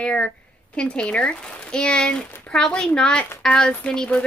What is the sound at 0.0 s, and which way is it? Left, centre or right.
Speech, centre.